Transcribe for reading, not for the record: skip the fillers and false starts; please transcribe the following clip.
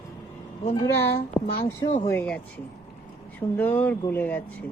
বন্ধুরা, মাংস হয়ে গেছে, সুন্দর গলে গেছে।